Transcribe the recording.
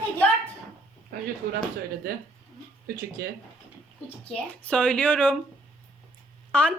4. Önce Tuğrap söyledi. 3-2. 3-2. Söylüyorum.